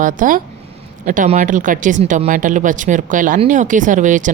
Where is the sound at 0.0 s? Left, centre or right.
Right.